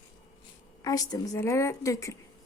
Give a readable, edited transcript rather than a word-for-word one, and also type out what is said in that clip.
Açtığımız yerlere dökün.